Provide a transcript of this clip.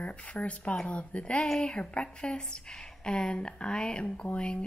Her first bottle of the day, her breakfast, and I am going